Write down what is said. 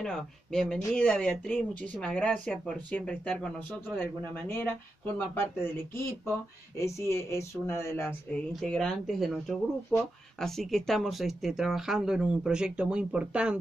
Bueno, bienvenida Beatriz, muchísimas gracias por siempre estar con nosotros de alguna manera, forma parte del equipo, es una de las integrantes de nuestro grupo, así que estamos trabajando en un proyecto muy importante.